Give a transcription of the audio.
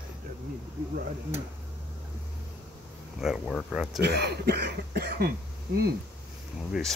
Doesn't need to be right in the... That'll work right there. We'll be